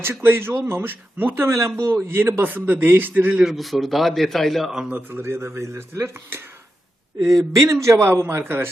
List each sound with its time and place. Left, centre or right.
0.0 s speech: right
3.4 s a man's voice: centre
4.9 s speech: right
5.2 s speech: right
7.5 s speech: right